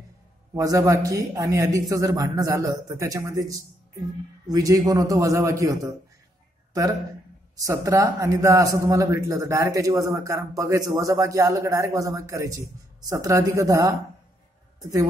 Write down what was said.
वजाबाकी आणि अधिकचं जर भांडणं झालं तर त्याच्यामध्ये विजयी कोण होतं? वजाबाकी होतं. तर 17 आणि 10 असं तुम्हाला भेटलं तर डायरेक्ट त्याची वजाबाकी, कारण बघायचं वजाबाकी आलं का डायरेक्ट वजाबाकी करायची. 17 अधिक 10 तर ते.